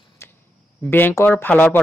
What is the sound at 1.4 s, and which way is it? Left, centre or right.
Speech, left.